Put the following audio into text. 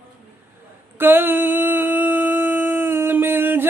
कल मिल।